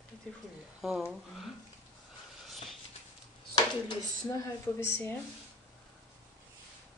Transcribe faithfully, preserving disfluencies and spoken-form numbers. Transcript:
trettiosju. Ja. Så vi lyssnar här får vi se.